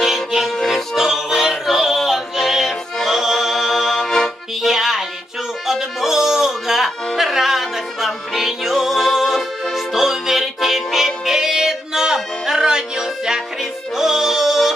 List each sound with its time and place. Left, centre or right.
0.0 s music: centre
0.6 s music: centre
0.9 s music: centre